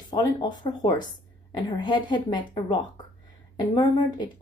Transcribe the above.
Fallen off her horse and her head had met a rock, and murmured it.